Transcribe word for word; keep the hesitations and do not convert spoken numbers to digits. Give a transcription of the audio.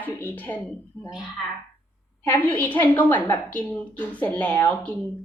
You eaten นะ Have Have you eaten ก็เหมือนแบบกินกินเสร็จแล้วกิน